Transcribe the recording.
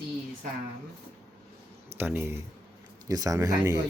43 ตอนนี้อยู่ศาลแม่ฮันนี่